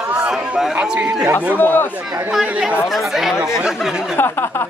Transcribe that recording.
Hast du noch was?